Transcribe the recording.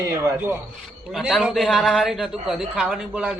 એ વાત. જો કોઈને અત્યાર સુધી હારા હારી નતું કદી ખાવાની બોલાવી.